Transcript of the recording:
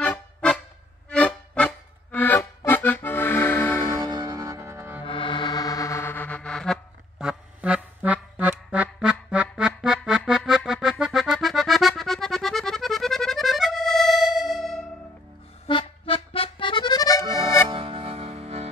(no speech)